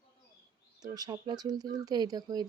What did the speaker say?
তো শাপলা তুলতে তুলতে এই দেখো।